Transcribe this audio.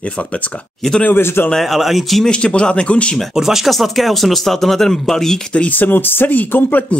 Je fakt pecka. Je to neuvěřitelné, ale ani tím ještě pořád nekončíme. Od Vaška Sladkého jsem dostal tenhle ten balík, který se mnou celý kompletní.